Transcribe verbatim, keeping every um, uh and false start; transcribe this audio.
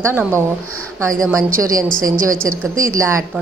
தான் நம்ம இதை மஞ்சூரியன் செஞ்சு வச்சுருக்கிறது இதில் ஆட் பண்ண.